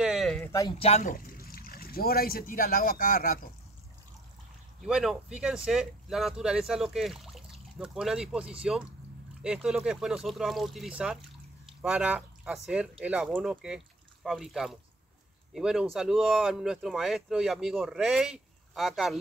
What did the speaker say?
Está hinchando, llora y se tira al agua cada rato. Y bueno, fíjense la naturaleza lo que nos pone a disposición. Esto es lo que después nosotros vamos a utilizar para hacer el abono que fabricamos. Y bueno, un saludo a nuestro maestro y amigo Rey, a Carlos.